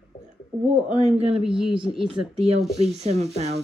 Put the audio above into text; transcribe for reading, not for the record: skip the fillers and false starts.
What I'm going to be using is the LB7000.